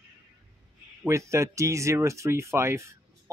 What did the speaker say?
with the D035.